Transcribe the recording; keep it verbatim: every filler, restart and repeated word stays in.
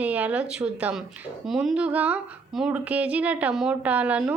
చేయాలో చూద్దాం. ముందుగా మూడు కేజీల టమోటాలను.